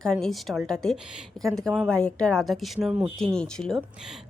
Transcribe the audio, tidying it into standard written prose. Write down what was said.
এই স্টলটাতে। এখান থেকে আমার ভাই একটা রাধাকৃষ্ণর মূর্তি নিয়েছিল।